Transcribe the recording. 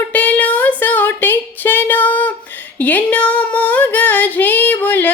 గూటిలో సోటిచ్చెను. ఎన్నో మోగ జీవుల.